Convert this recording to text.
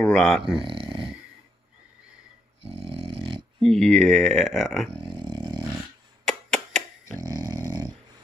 Rotten. Yeah.